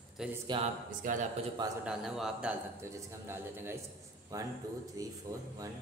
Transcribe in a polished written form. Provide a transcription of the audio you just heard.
तो इसके बाद आपको जो पासवर्ड डालना है वो आप डाल सकते हो। जैसे कि हम डाल देते हैं गाइस 12341।